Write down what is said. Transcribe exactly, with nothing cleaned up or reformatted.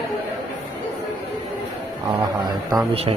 ها ها، هتان به شيون.